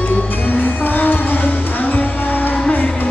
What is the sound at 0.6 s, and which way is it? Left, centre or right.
Music, left.